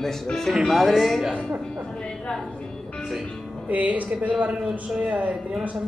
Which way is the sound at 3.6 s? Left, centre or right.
Right.